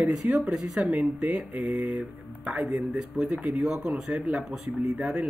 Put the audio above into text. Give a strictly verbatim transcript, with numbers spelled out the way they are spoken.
Merecido precisamente eh, Biden después de que dio a conocer la posibilidad en